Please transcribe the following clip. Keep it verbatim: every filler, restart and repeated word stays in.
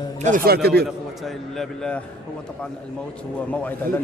هذا سؤال كبير. لا قوة إلا بالله. هو طبعا الموت هو موعد لنا.